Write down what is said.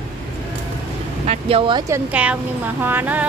Mặc dù ở trên cao nhưng mà hoa nó